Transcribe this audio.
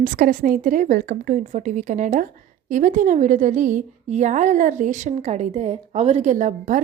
ನಮಸ್ಕಾರ ಸ್ನೇಹಿತರೆ, welcome to Info TV Kannada. ಇವತ್ತಿನ ವಿಡಿಯೋದಲ್ಲಿ ಯಾರೆಲ್ಲ ರೇಷನ್ ಕಾರ್ಡ್ ಇದೆ ಅವರಿಗೆಲ್ಲ.